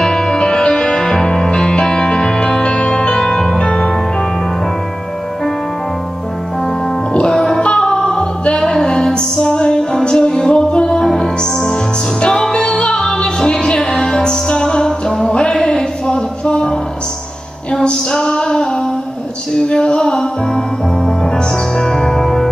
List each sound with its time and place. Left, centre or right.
0.0 s music: centre
3.2 s music: centre
7.2 s music: centre
15.5 s a sound: centre
18.1 s music: left
21.7 s music: centre